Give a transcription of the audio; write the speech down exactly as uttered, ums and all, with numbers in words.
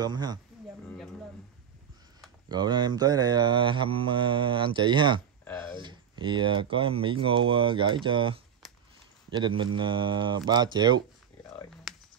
Cơm ha. Rồi em tới đây thăm anh chị ha. Ừ. Thì có em Mỹ Ngô gửi cho gia đình mình ba triệu. Rồi.